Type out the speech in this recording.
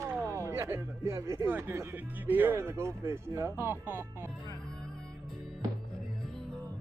Yeah, beer and the goldfish, you know?